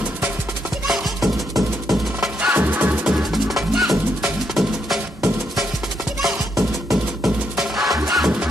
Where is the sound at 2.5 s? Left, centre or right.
Right.